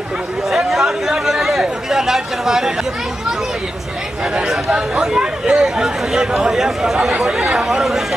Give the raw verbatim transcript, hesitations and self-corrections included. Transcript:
Light चलवा रहे।